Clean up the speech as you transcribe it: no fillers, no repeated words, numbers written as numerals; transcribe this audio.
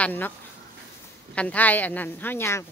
นเนาะ คันถ่ายอันนั้น เฮาย่าง